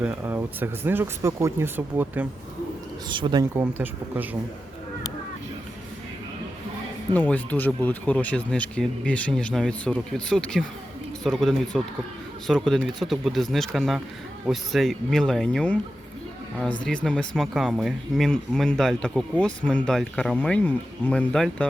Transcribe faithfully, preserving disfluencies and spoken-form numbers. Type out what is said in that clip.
Оцих знижок спекотні суботи. Швиденько вам теж покажу. Ну ось дуже будуть хороші знижки, більше ніж навіть сорок відсотків. сорок один відсоток, сорок один відсоток буде знижка на ось цей Міленіум з різними смаками. Мін-, миндаль та кокос, миндаль карамель, миндаль та